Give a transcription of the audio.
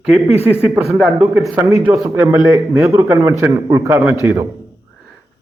KPCC president advocate Sunny Joseph MLA നേതൃ convention ഉദ്ഘാടനം ചെയ്തു.